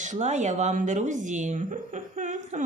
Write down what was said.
Шла я вам, друзі.